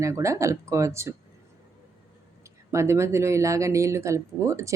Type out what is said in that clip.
కూడా కలుపుకోవచ్చు. మధ్య మధ్యలో ఇలాగ నీళ్లు కలుపు.